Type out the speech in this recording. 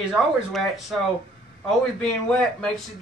Is always wet, so always being wet makes it